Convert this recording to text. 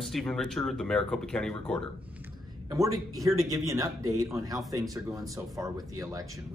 Stephen Richer, the Maricopa County Recorder. And we're here to give you an update on how things are going so far with the election.